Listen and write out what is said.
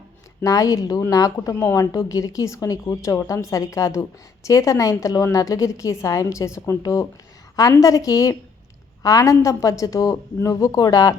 నా ఇల్లు నా కుటుంబం అంటూ గిరికీసుకుని కూర్చోవటం సరికాదు. చేతనైనంతలో నలుగురికి సాయం చేసుకుంటూ అందరికీ ఆనందం పంచుతూ నువ్వు కూడా.